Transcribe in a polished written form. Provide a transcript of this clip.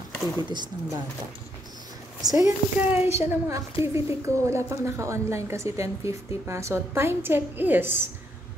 Activities ng bata. So, yan guys, yan ang mga activity ko. Wala pang naka-online kasi 10:50 pa. So, time check is